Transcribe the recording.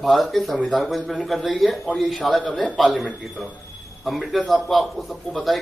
भारत के संविधान को रिप्रेजेंट कर रही है और ये इशारा कर रहे हैं पार्लियामेंट की तरफ। अम्बेडकर साहब को आपको सबको पता है।